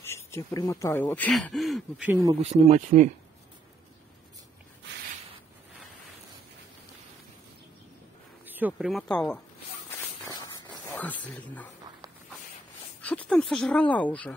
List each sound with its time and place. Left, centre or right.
0.0 s speech: centre
2.4 s speech: right
8.5 s speech: centre
10.2 s a sound: centre
13.0 s speech: centre